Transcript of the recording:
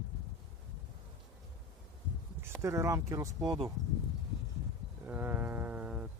Чотири рамки розплоду.